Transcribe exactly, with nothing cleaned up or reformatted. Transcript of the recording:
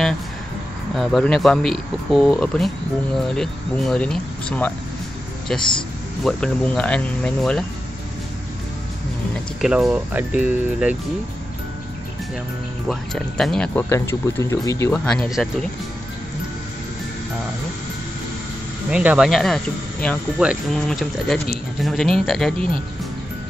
Uh, baru ni aku ambil pokok apa ni, bunga dia, bunga dia ni aku semak, just buat penebungaan manual lah. Hmm, nanti kalau ada lagi yang buah jantan ni aku akan cuba tunjuk video lah. Ha, ni ada satu ni. Ha, ni. Ni dah banyak dah yang aku buat, cuma macam tak jadi. Macam macam ni tak jadi ni.